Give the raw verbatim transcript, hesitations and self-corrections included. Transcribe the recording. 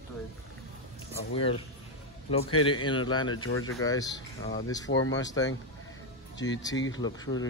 Uh, we are located in Atlanta, Georgia, guys. Uh, this Ford Mustang G T looks really